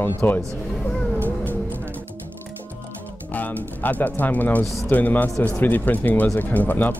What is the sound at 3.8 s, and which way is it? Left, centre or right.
Speech, left.